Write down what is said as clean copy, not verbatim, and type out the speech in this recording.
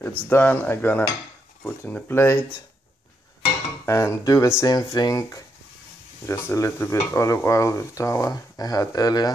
It's done. I'm gonna put in the plate and do the same thing, just a little bit olive oil with towel I had earlier.